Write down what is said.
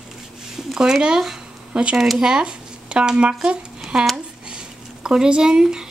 Gorda, which I already have. Darumaka, have. Courtesan.